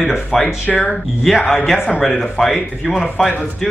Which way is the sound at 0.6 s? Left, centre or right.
Left.